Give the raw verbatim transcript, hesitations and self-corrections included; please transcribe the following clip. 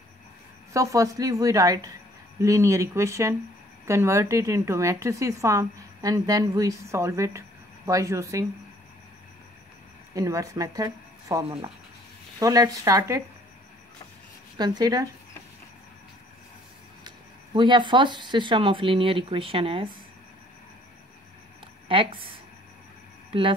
So firstly we write linear equation, convert it into matrices form, and then we solve it by using inverse method formula. So let's start it. Consider we have first system of linear equation as x plus.